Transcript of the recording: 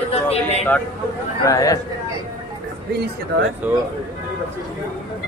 तो अभी काट रहा है। तो।